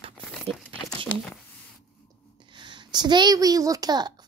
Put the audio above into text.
Pitchy. Today we look at